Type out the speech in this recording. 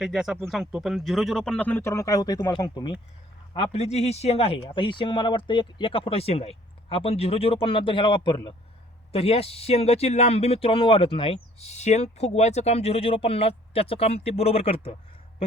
द्यायचं आपण सांगतो, पण 0050 मित्रांनो काय होतं तुम्हाला सांगतो मी. आपली जी ही शेंग आहे, आता ही शेंग मला वाटतं एका फुटाची शेंग आहे. आपण 0050 जर ह्याला वापरलं तर ह्या शेंगाची लांबी मित्रांनो वाढत नाही. शेंग फुगवायचं काम 0050 त्याचं काम ते बरोबर करतं. पण